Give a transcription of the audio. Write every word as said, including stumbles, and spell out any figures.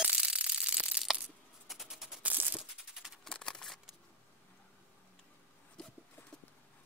(no speech)